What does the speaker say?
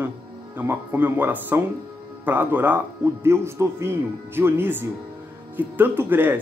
É uma comemoração para adorar o deus do vinho, Dionísio, que tanto